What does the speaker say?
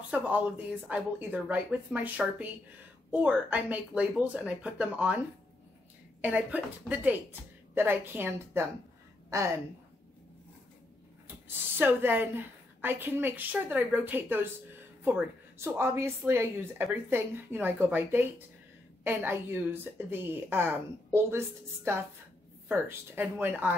Of all of these, I will either write with my Sharpie or I make labels and I put them on, and I put the date that I canned them. So then I can make sure that I rotate those forward. So obviously I use everything, you know, I go by date and I use the oldest stuff first. And when